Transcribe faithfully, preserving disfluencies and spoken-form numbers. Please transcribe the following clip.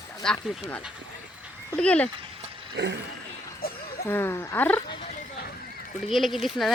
दाखवतो तुम्हाला. कुठे गेलं? हां, अर कुठे गेले की दिसणार.